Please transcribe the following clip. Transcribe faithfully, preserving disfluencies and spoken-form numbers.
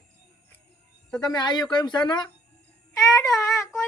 તો તમે આવ્યો કેમ છે ને? એ ડોહા.